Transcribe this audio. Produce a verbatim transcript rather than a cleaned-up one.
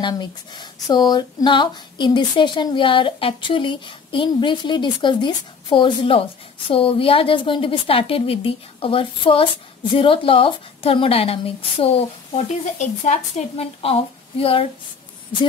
So now in this session we are actually in briefly discuss these four laws. So we are just going to be started with the our first zeroth law of thermodynamics. So what is the exact statement of your